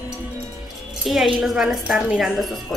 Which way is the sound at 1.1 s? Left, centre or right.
Centre.